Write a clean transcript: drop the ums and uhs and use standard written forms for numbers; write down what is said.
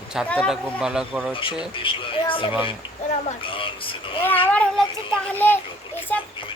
ছাত্রটা খুব ভালো করেছে এবং আমার হলো তাহলে এসব।